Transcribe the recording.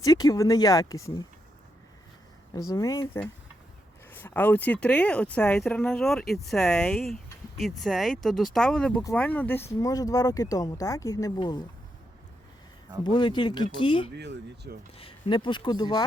Настільки вони якісні. Розумієте? А оці три, оцей тренажер і цей, то доставили буквально десь, може, 2 роки тому, так? Їх не було. Були тільки ті. Нічого. Не пошкодували.